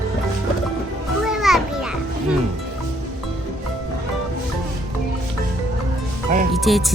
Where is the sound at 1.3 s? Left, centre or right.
Centre.